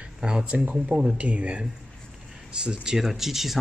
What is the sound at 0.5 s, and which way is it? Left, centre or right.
Speech, right.